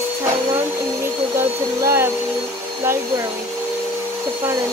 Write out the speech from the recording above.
Taiwan and Rico go to the library to find a